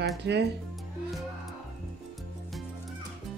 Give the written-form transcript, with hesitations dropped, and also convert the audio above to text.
काट रहे हैं।